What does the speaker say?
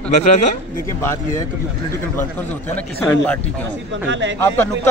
बसरा साहब। देखिए, बात यह है कि जो पॉलिटिकल वर्कर्स होते हैं ना, किसी भी पार्टी के हों, आपका नुक्ता।